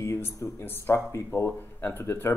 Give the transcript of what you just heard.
Used to instruct people and to determine.